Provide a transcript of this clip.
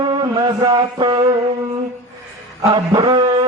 न जातो अब्रू.